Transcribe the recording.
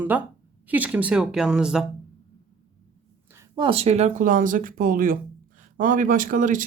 Hiç kimse yok yanınızda. Bazı şeyler kulağınıza küpe oluyor. Ama bir başkaları için.